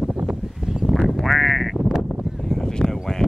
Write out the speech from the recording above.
There's no wang.